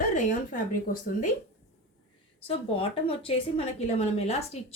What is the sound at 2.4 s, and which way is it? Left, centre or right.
A woman's voice, left.